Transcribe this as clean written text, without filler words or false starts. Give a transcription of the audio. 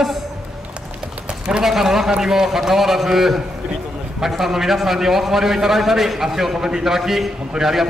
コロナ禍の中にもかかわらず、たくさんの皆さんにお集まりをいただいたり、足を止めていただき、本当にありがとう。